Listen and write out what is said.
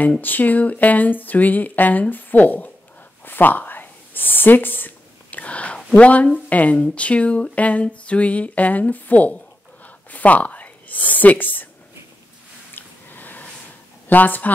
And 2 and 3 and 4, 5, 6. 1 and 2 and 3 and 4, 5, 6. Last part.